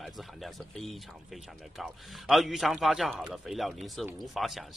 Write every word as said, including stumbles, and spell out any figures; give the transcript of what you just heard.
白质含量是非常非常的高，而鱼肠发酵好的肥料，您是无法想。